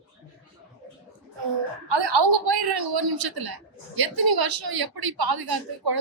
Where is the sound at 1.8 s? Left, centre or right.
Right.